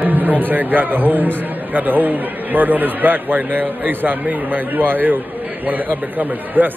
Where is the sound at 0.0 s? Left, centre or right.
Right.